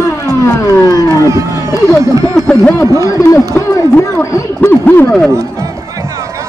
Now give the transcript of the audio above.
Eagles are forced to draw blood, and the score is now 8-0.